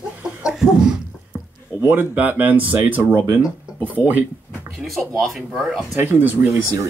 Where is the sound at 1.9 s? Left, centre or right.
Right.